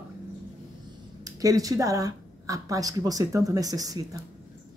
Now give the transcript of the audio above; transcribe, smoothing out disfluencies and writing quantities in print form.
Que Ele te dará a paz que você tanto necessita.